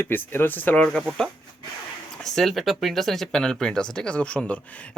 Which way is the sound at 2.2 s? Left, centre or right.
Centre.